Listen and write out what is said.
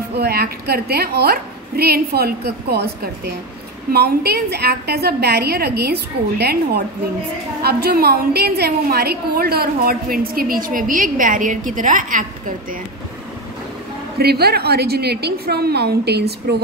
Act करते हैं और रेनफॉल कॉज करते हैं। Mountains act as a barrier against cold and hot winds. अब जो माउंटेन्स हैं वो हमारे कोल्ड और हॉट विंड्स के बीच में भी एक बैरियर की तरह एक्ट करते हैं। River originating from mountains.